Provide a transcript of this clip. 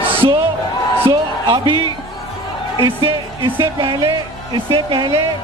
सो अभी इससे पहले।